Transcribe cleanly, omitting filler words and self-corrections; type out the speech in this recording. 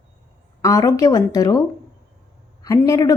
ಆರೋಗ್ಯವಂತರು 12.